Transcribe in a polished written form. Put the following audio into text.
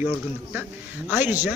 Yorgunluktan. Ayrıca.